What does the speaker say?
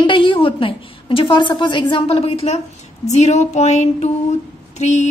एंडही होत नाही. म्हणजे for suppose example बघितलं, 0.23.